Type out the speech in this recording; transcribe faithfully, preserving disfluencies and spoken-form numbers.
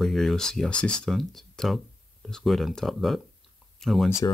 Here you'll see Assistant tab. Just go ahead and tap that. And once you're